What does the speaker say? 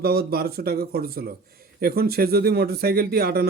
বাবদ 1200 টাকা খরচ হলো। এখন সে যদি মোটরসাইকেলটি 58।